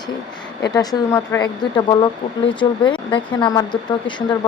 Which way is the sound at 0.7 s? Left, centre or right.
Centre.